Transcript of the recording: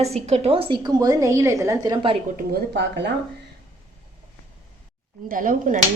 சிக்கட்டும். சிக்கும்போது நெய்யில் இதெல்லாம் திறம்பாரி கொட்டும்போது பார்க்கலாம். இந்த அளவுக்கு நல்லா.